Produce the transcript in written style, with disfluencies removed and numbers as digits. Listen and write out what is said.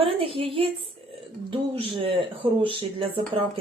Варених яєць дуже хороший для заправки.